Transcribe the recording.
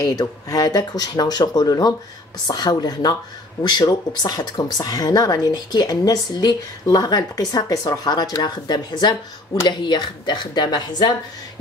عيدوا هذاك واش حنا واش نقولوا لهم؟ بالصحة ولهنا وشروا وبصحتكم. بصح هنا راني نحكي عن الناس اللي الله غالب قيسها قيس روحها، راجلها خدام حزام ولا هي خدامه حزام.